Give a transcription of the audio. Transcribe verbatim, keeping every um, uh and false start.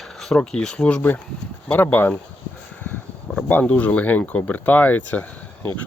Срок її служби. Барабан. Барабан дуже легенько обертається. Якщо